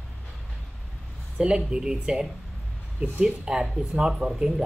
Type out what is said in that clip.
Select the reset if this app is not working.